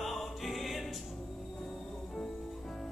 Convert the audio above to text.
Out into.